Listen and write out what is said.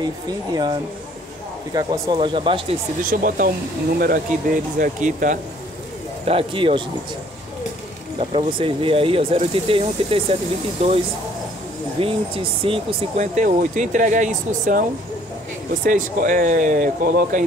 Fim de ano, ficar com a sua loja abastecida. Deixa eu botar o número aqui deles aqui, tá? Tá aqui, ó, gente. Dá pra vocês verem aí, ó, 081 37 22 25 58. Entrega aí em excursão. Vocês colocam.